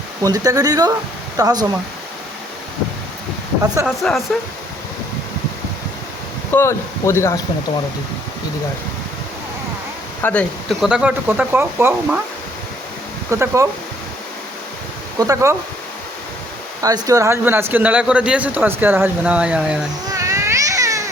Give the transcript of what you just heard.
কোন দিক থেকে গো? তা হাসো মা, হাসে হাসে হাসে। কই ওদিকে হাসবে না, তোমার ওদিকে, এদিকে হাসবে। হাতে একটু কথা কও, একটু কথা কও, কও মা, কথা কও, কথা কও। আজকে আর হাসবে না, আজকে নেড়া করে দিয়েছে তো, আজকে আর হাসবে না। আয় আয় আয়।